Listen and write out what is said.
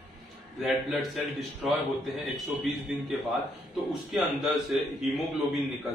Red blood cell destroy होते हैं 120 दिन के बाद, तो उसके अंदर से हीमोग्लोबिन निकलता।